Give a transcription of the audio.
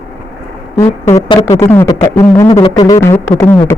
ഈ പേപ്പർ പൊതിഞ്ഞെടുത്ത്, ഈ 3 വെളുത്തുള്ളിയുമായി പൊതിഞ്ഞെടുത്ത്.